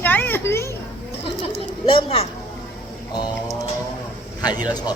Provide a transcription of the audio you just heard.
ไง เริ่มค่ะ อ๋อ ถ่ายทีละช็อต